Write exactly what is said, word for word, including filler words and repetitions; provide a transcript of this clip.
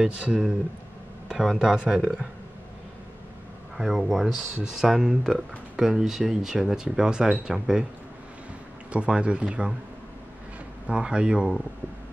这次台湾大赛的，还有玩十三的，跟一些以前的锦标赛奖杯，都放在这个地方。然后还有。